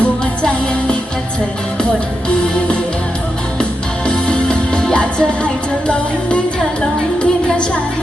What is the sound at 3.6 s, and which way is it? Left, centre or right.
Music, left.